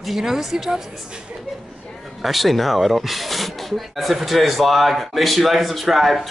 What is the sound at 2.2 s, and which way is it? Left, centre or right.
Speech, centre.